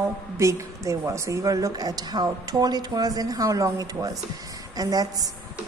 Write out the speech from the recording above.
big they were. So you got to look at how tall it was and how long it was. And that's